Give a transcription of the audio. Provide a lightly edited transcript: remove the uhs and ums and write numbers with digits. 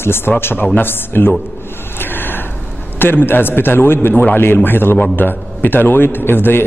ال structure أو نفس اللون. Termed as petaloid، بنقول عليه المحيط اللي بره ده petaloid if they.